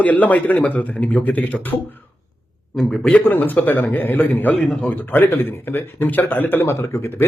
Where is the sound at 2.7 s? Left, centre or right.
Centre.